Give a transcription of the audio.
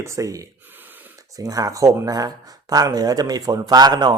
24 สิงหาคมนะฮะภาคเหนือจะมีฝนฟ้าคะนอง